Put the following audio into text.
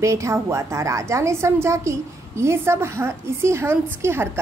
बैठा हुआ था। राजा ने समझा कि ये सब इसी हंस की हरकत।